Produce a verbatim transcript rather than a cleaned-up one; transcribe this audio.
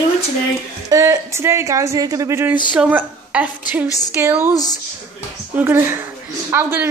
Doing today? Uh, today, guys, we're going to be doing some F two skills. We're gonna, I'm gonna.